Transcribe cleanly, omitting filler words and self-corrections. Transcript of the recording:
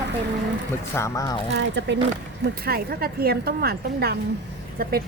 เป็น หมึกสามอ่าว ใช่จะเป็นหมึกไข่ทอดกระเทียมต้มหวานต้มดำจะเป็น